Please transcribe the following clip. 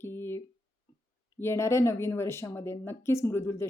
की येणाऱ्या नवीन वर्षामध्ये नक्कीच मृदुल.